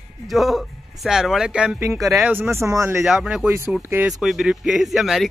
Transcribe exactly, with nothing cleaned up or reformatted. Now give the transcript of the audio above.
जो शहर वाले कैंपिंग करे है उसमें सामान ले जा अपने, कोई सूटकेस, कोई ब्रीफ केस या मेरी।